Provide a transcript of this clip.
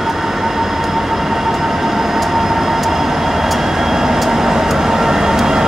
(no speech)